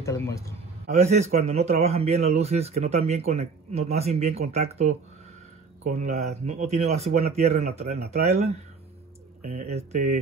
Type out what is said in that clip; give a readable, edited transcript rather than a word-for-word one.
Te les muestro. A veces cuando no trabajan bien las luces, que no están bien no hacen bien contacto con la, no tiene así buena tierra en la trailer.